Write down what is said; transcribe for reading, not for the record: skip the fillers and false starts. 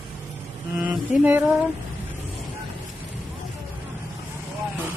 Hinay ra.